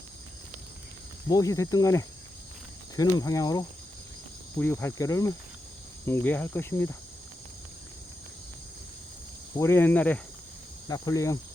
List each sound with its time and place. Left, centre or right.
1.3 s speech: centre
9.6 s speech: centre